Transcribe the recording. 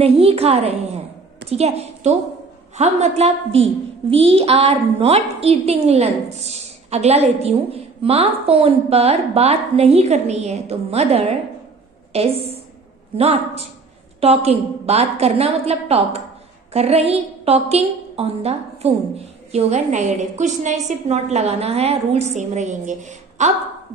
नहीं खा रहे हैं, ठीक है। तो हम मतलब we are not eating lunch. अगला लेती हूँ, माँ फोन पर बात नहीं कर रही है, तो mother is not talking, बात करना मतलब टॉक कर रही, talking on the phone. ये होगा नेगेटिव। कुछ नहीं, सिर्फ नॉट लगाना है, रूल सेम रहेंगे। अब।